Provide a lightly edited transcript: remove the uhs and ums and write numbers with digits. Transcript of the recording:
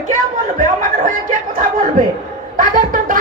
কে বলবে আমাদের হয়ে? কে কথা বলবে? তাদের তো।